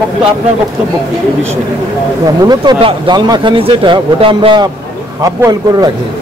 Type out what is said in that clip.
আপনার বক্তব্য কি এই বিষয়ে? মূলত ডাল মাখানি যেটা, ওটা আমরা হাফ বয়েল করে রাখি।